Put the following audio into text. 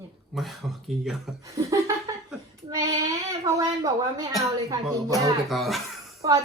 ไม่เอากินยา แม่พ่อแว่นบอกว่าไม่เอาเลยค่ะกินยาก เอาแต่กา พอ